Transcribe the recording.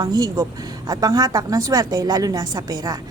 Panghigop at panghatak ng swerte lalo na sa pera.